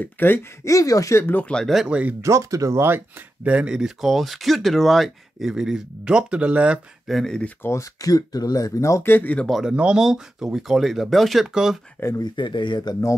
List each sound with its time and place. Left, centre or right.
0.0 s speech: left
0.7 s speech: left
1.4 s speech: centre
1.9 s speech: centre
2.2 s speech: right
2.8 s speech: right
3.4 s speech: centre
7.1 s speech: centre
7.6 s speech: left
8.0 s speech: left
9.1 s speech: left
9.7 s speech: centre
12.2 s speech: left